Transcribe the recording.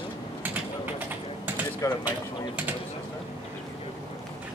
You just got to make sure you feel the system.